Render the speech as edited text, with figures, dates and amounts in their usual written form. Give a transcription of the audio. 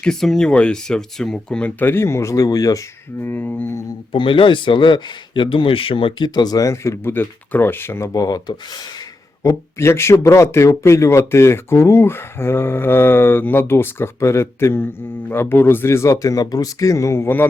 Сумніваюся в цьому коментарі, можливо, я ж помиляюся, але я думаю, що Макіта за Енхель буде краще набагато. Якщо брати, опилювати кору на досках перед тим або розрізати на бруски, ну, вона